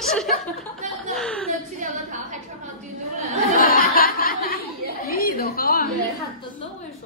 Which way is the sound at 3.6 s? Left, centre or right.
Left.